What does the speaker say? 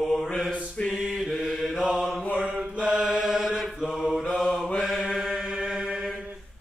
Chorus, speed it onward, let it float away.